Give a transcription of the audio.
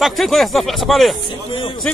Tá com quanto essa parelha? 5 mil.